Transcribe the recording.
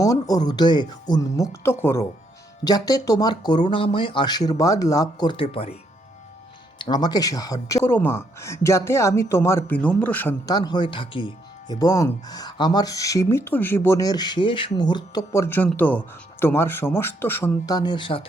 ও হৃদয়ে উন্মুক্ত করো, যাতে তোমার করুণাময় আশীর্বাদ লাভ করতে পারি। আমাকে সাহায্য করো মা, যাতে আমি তোমার বিনম্র সন্তান হয়ে থাকি এবং আমার সীমিত জীবনের শেষ মুহূর্ত পর্যন্ত তোমার সমস্ত সন্তানের সাথে।